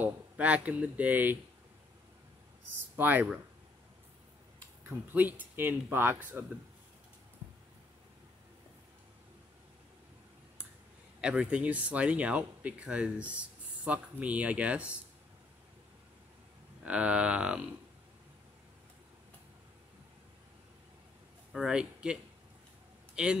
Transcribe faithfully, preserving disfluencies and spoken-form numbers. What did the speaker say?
Back in the day, Spyro. Complete in box of the... Everything is sliding out because fuck me, I guess. Um. Alright, get in.